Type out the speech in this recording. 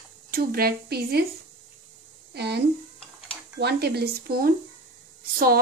2 bread pieces and 1 tablespoon salt.